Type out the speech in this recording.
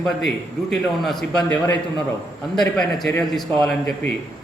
డ్యూటీలో ఉన్న సిబ్బంది ఎవరైతే ఉన్నారో అందరిపైన చర్యలు తీసుకోవాలని చెప్పి.